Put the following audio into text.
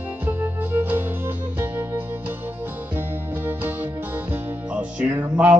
I'll share my